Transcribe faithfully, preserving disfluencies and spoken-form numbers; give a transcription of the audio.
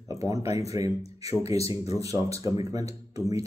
Upon time frame, showcasing Dhruvsoft's commitment to meeting.